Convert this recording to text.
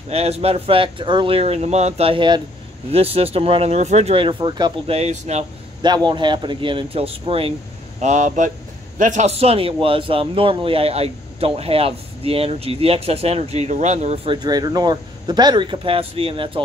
As a matter of fact, earlier in the month I had this system running the refrigerator for a couple days. Now, that won't happen again until spring, but that's how sunny it was. Normally I don't have the energy, the excess energy to run the refrigerator, nor the battery capacity, and that's